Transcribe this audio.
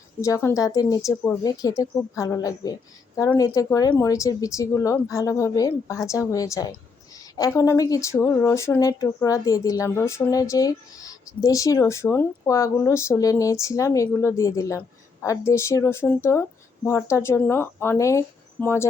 যখন দাঁতের নিচে পড়বে খেতে খুব ভালো লাগবে, কারণ এতে করে মরিচের বিচিগুলো ভালোভাবে ভাজা হয়ে যায়। এখন আমি কিছু রসুনের টুকরা দিয়ে দিলাম। রসুনের যেই দেশি রসুন কোয়াগুলো ছুলে নিয়েছিলাম এগুলো দিয়ে দিলাম। আর দেশি রসুন তো ভর্তার জন্য অনেক মজা।